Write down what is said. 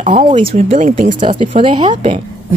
Always revealing things to us before they happen.